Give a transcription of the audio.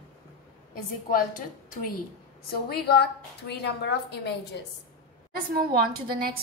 Is equal to 3. So we got 3 number of images. Let's move on to the next.